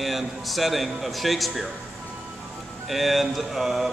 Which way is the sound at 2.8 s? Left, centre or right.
Centre.